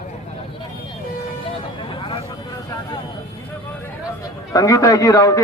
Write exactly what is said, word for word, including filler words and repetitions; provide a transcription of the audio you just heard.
संगीताजी Raote.